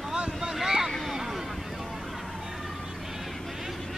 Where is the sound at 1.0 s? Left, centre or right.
Centre.